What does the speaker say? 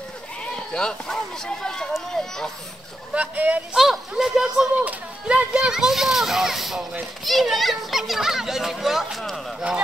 Tiens. Oh, mais j'aime pas le caramel. Bah, et allez. Oh, il a dit un gros mot. Il a dit un gros mot. Non, c'est pas vrai. Il a dit un gros mot. Il a dit quoi?